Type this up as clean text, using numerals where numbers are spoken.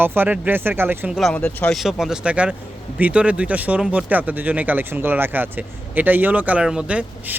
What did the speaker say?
অফারের ড্রেসের কালেকশনগুলো আমাদের 650 টাকার ভিতরে দুইটা শোরুম ভর্তি আপনাদের জন্য এই কালেকশনগুলো রাখা আছে। এটা ইয়েলো কালারের মধ্যে।